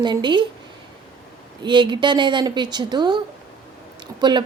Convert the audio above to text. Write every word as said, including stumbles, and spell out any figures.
అండి. ఎగిట అనేది అనిపించదు. పుల్ల.